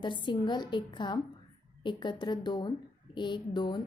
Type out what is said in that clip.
तर सिंगल एक खांब एकत्र 2, 1 2.